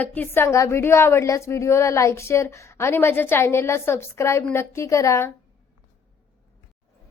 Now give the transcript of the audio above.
नक्कीच सांगा. व्हिडिओ आवडल्यास व्हिडिओला लाईक, शेअर आणि माझ्या चॅनेलला सबस्क्राईब नक्की करा.